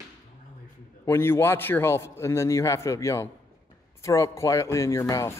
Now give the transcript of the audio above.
When you watch your health and then you have to, throw up quietly in your mouth.